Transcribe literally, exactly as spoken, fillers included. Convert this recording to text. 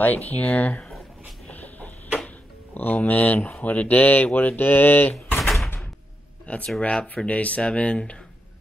Light here. Oh man, what a day, what a day. That's a wrap for day seven.